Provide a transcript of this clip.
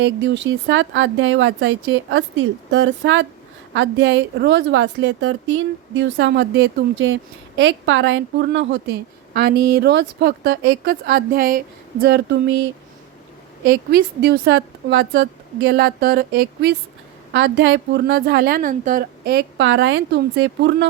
एक दिवशी 7 अध्याय वाचायचे असतील तर 7 अध्याय रोज वाचले तर 3 दिवसामध्ये तुमचे एक पारायण पूर्ण होते. आणि रोज फक्त एकच अध्याय जर तुम्ही 21 दिवसात वाचत गेला तर 21 अध्याय पूर्ण झाल्यानंतर एक पारायण तुमचे पूर्ण.